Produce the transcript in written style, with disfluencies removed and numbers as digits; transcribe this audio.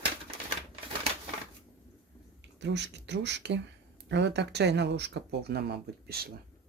Трошки, трошки. Але так чайна ложка повна, мабуть, пішла.